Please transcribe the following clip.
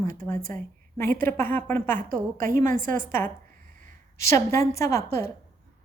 महत्त्वाचं आहे. नाहीतर पहा, आपण पाहतो काही माणसं असतात, शब्दांचा वापर.